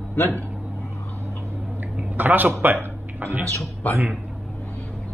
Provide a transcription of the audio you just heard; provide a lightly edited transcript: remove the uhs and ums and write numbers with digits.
何？辛しょっぱい感じ。辛しょっぱい。うん。